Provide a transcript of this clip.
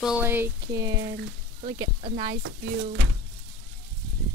Lake and look at a nice view.